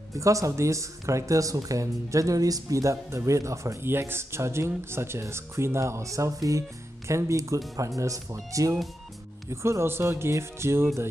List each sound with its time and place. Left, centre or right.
0.1 s speech: right
3.8 s speech: right
9.5 s speech: right